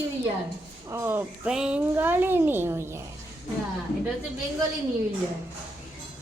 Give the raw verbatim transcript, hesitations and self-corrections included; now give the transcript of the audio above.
Year. ও, Bengali new year. হ্যাঁ, এটা হচ্ছে Bengali new year.